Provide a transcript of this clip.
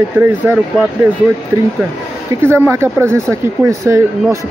304 18 30. Quem quiser marcar presença aqui, conhecer o nosso